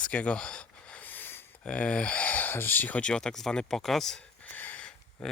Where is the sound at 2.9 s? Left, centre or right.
Centre.